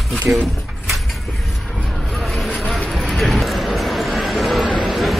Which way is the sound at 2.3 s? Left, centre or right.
Centre.